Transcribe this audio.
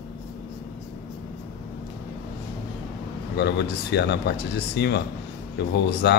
Agora eu vou desfiar na parte de cima. Eu vou usar